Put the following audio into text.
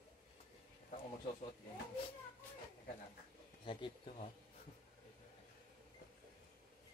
Ito ako magsusuot din. Teka lang. Sakit to ha.